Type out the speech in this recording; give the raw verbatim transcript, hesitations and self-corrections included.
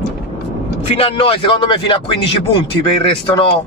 Fino a noi, secondo me fino a quindici punti, per il resto no.